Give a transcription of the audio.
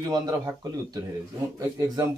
মান দ্বারা ভাগ করলে উত্তর হয়ে যাবে। যেমন এক্সাম্পল।